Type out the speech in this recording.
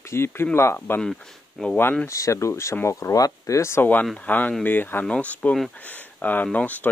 Phi phim lah ban wan shaduh sha Mawkyrwat, te sa wan hangne ha Nongspung, Nongstoiñ.